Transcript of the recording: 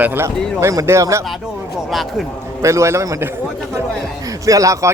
ไปแล้วไม่เหมือนเดิมแล้ว ลาโดมันบอกลาขึ้น ไปรวยแล้วไม่เหมือนเดิม โอ้จะมารวยอะไร เสื้อลาคอ